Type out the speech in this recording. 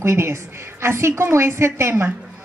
Y 10. Así como ese tema.